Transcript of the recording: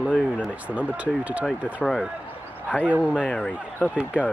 And it's the number 2 to take the throw. Hail Mary, up it goes.